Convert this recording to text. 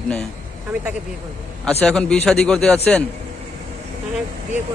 আপনি? আমি তাকে বিয়ে করব। আচ্ছা, এখন বিয়ে শাদী করতে যাচ্ছেন? হ্যাঁ, বিয়ে।